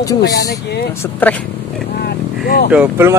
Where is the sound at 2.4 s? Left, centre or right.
Left.